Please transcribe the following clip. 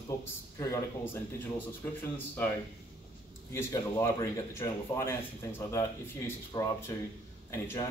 Books, periodicals and digital subscriptions. So you used to go to the library and get the Journal of Finance and things like that. If you subscribe to any journal,